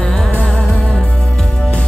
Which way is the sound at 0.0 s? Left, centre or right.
Centre.